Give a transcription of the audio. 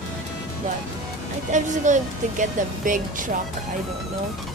But I'm just going to get the big truck. I don't know.